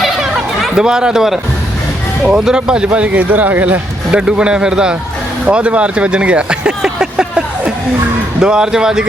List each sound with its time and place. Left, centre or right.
0.0 s chatter: centre
2.2 s speech: centre; by 3.8 s right
4.1 s speech: centre